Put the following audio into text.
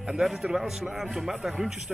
En daar zit er wel sla en tomaat en groentjes.